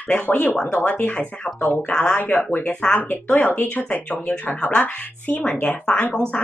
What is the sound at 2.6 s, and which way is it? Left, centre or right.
Speech, left.